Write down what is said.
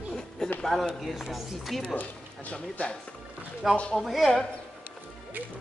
There's a battle against the Sea People and some Hittites. Now, over here,